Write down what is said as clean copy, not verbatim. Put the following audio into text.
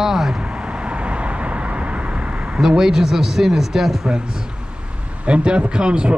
God. The wages of sin is death, friends. And death comes for